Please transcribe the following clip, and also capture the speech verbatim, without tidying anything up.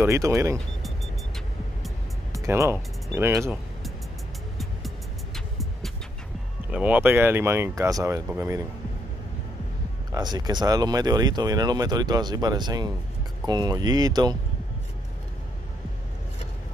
Meteorito, miren. Que no, miren eso. Le vamos a pegar el imán en casa, a ver, porque miren. Así es que salen los meteoritos, miren los meteoritos así, parecen con hoyitos.